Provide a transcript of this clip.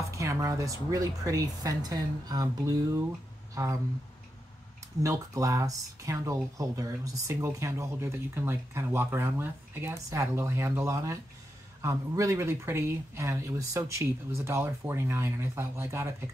Off camera, this really pretty Fenton blue milk glass candle holder. It was a single candle holder that you can like kind of walk around with, I guess. It had a little handle on it. Really, really pretty, and it was so cheap. It was $1.49, and I thought, well, I gotta pick